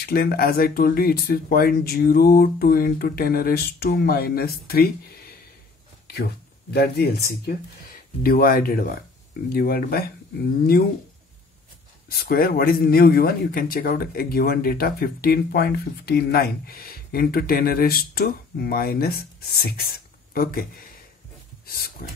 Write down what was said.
Length, as I told you, it's 0.02 into 10 raised to minus 3 cube. That's the LCQ divided by nu square. What is nu given? You can check out a given data, 15.59 into 10 raised to minus 6. Okay, square.